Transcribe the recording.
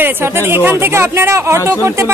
অর্থাৎ এখান থেকে আপনারা অটো করতে।